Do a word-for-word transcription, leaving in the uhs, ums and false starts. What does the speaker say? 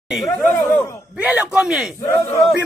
Bi le combien? Bi.